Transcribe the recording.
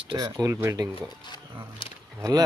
School building ಅಲ್ಲ.